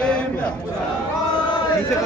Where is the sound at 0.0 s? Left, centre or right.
Centre.